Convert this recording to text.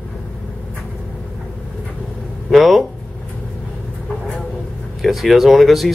No? Guess he doesn't want to go see